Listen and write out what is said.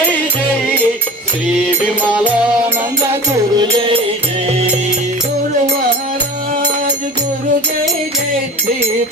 జై శ్రీ విమలానంద గురు జై జై. గురు మహారాజ్ గురు జై జై శ్రీ.